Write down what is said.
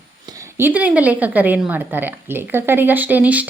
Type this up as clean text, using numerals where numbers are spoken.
ಇದರಿಂದ ಲೇಖಕರು ಏನು ಮಾಡ್ತಾರೆ? ಲೇಖಕರಿಗಷ್ಟೇನು ಇಷ್ಟ.